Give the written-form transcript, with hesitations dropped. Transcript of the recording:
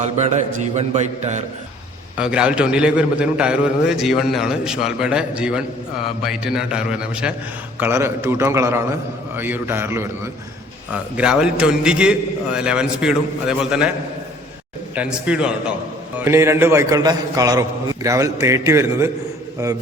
ഷ്വാൽബയുടെ G1 bike tyre. Gravel 20യിലേക്ക് വരുമ്പോഴത്തേനും tyre വരുന്നത് G1 ആണ്. ഷ്വാൽബയുടെ G1 ബൈറ്റിനാണ് ടയർ വരുന്നത്. പക്ഷേ colour to tone കളറാണ് ഈ ഒരു ടയറിൽ വരുന്നത്. ഗ്രാവൽ 20ക്ക് 11 സ്പീഡും അതേപോലെ തന്നെ 10 സ്പീഡും ആണ് കേട്ടോ. പിന്നെ ഈ രണ്ട് ബൈക്കുകളുടെ കളറും. ഗ്രാവൽ 30 വരുന്നത്.